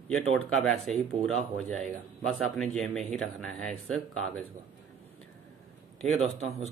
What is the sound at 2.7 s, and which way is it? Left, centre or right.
Speech, centre.